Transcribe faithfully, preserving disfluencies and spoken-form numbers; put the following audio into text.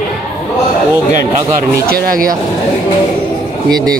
वो घंटा घर नीचे रह गया, ये देख।